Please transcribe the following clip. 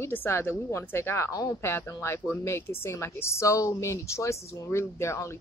We decide that we want to take our own path in life will make it seem like it's so many choices when really there are only